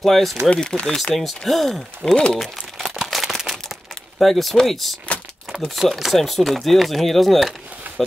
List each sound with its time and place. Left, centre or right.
0.0 s speech: centre
0.5 s speech: centre
1.4 s speech: centre
2.4 s crumpling: centre
4.2 s speech: centre